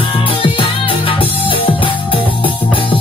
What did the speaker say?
(no speech)